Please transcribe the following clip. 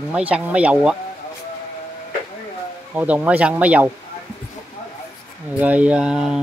Máy xăng máy dầu á, phụ tùng máy xăng máy dầu rồi.